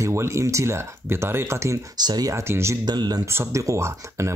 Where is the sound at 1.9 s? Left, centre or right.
Right.